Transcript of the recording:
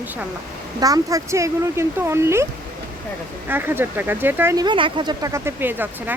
ইনশাল্লাহ। দাম থাকছে এগুলো কিন্তু অনলি 1000 টাকা। যেটাই নেবেন 1000 টাকাতে পেয়ে যাচ্ছেন।